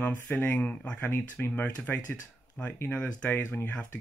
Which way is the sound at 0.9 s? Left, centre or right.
Left.